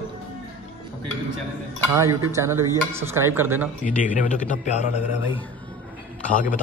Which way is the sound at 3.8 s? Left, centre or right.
Left.